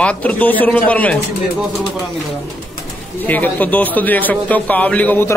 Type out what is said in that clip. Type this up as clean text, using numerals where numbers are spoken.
मात्र 200 रुपये पर में। 200 रुपये पर मिलेगा। ठीक है, तो दोस्तों देख सकते हो काबली कबूतर।